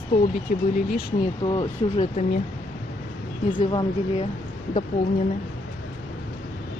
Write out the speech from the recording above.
Столбики были лишние, то сюжетами из Евангелия дополнены.